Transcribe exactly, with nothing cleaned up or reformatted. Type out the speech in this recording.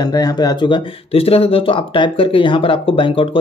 यहाँ पे आ चुका है। तो इस तरह से दोस्तों आप टाइप करके यहाँ पर आपको बैंक अकाउंट को।